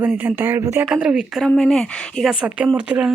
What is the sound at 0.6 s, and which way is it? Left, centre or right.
Speech, right.